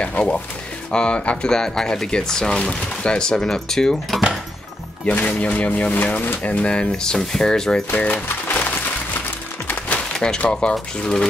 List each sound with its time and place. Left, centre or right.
0.9 s speech: left
1.5 s speech: centre
5.2 s speech: left
6.4 s speech: left
6.7 s speech: left
7.9 s speech: left
10.1 s speech: centre